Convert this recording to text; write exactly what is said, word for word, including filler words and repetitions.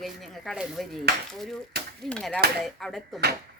കഴിഞ്ഞ് ഞങ്ങൾ കടയിൽ നിന്ന് വരികയും അപ്പോൾ ഒരു വിങ്ങല അവിടെ അവിടെ എത്തുമ്പോൾ.